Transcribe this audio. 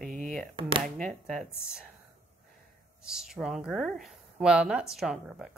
A magnet that's stronger. Well, not stronger, but